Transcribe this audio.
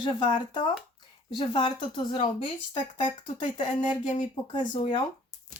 Że warto to zrobić. Tak tutaj te energie mi pokazują.